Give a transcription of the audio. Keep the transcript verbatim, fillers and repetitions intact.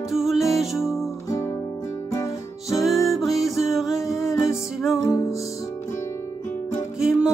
Tous les jours, je briserai le silence qui